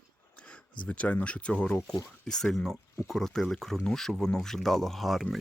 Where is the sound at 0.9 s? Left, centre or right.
Centre.